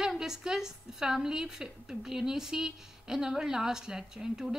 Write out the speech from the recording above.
Have discussed family Papilionaceae in our last lecture. In today's